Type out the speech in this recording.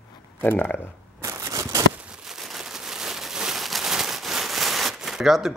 And Nyla. I got the